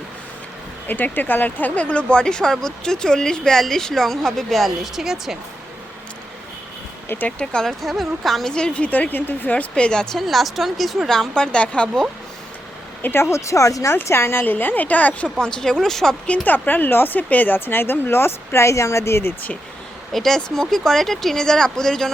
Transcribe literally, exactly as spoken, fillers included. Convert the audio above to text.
এটা একটা কালার থাকবে। এগুলো বডি সর্বোচ্চ চল্লিশ বিয়াল্লিশ, লং হবে বিয়াল্লিশ, ঠিক আছে? এটা একটা কালার থাকবে। এগুলো কামিজের ভিতরে কিন্তু ভিউয়ার্স পেয়ে যাচ্ছেন। লাস্ট ওয়ান কিছু রামপার দেখাবো। এটা হচ্ছে original China linen, এটা একশো পঞ্চাশ। এগুলো সব কিন্তু আপনারা লসে পেয়ে যাচ্ছেন, একদম লস প্রাইস আমরা দিয়ে দিচ্ছি। এটা স্মোকি করে, এটা টিনেজার আপুদের জন্য।